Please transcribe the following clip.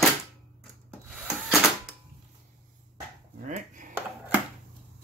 All right.